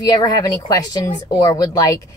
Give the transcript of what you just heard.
If you ever have any questions or would like